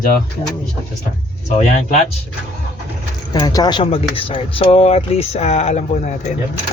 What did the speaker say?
Yan, siya start. So, yan, clutch. Tsaka siya mag-start. So at least alam po natin. Yep.